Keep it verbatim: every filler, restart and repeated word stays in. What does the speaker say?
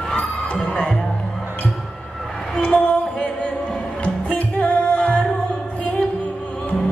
ถึงไหนแล้ว มองเห็น ที่ดารุ่งทิพย์